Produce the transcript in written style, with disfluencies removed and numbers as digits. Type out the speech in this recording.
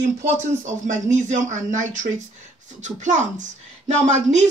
Importance of magnesium and nitrates to plants. Now, magnesium.